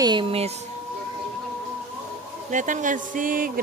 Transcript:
Gerimis. Kelihatan gak sih?